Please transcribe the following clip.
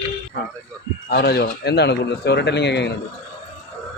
Average പടം. എന്താണ് കൂടുതൽ സ്റ്റോറി ടെല്ലിംഗ് ഒക്കെ എങ്ങനെയുണ്ട്?